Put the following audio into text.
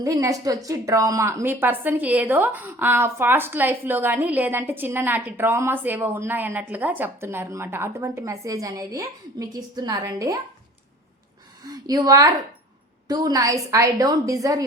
Next వచ్చి drama. మీ పర్సన్కి ఏదో ఫాస్ట్ లైఫ్లో కానీ లేదంటే చిన్ననాటి డ్రామాస్ ఏవో ఉన్నాయి అన్నట్లుగా చెప్తున్నారు అనమాట. అటువంటి మెసేజ్ అనేది మీకు ఇస్తున్నారండి. You are too nice, I don't deserve.